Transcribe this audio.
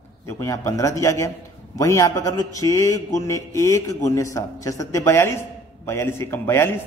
देखो यहाँ 15 दिया गया, वही यहाँ पे कर लो 6 गुने 1 गुने 7, 6 सत्ते 42, 42 एकम 42।